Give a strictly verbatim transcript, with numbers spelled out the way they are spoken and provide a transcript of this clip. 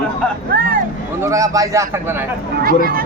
পনেরো টাকা পাই যা থাকবে না।